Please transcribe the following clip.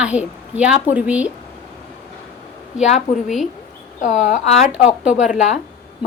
आहे. यापूर्वी 8 ऑक्टोबरला.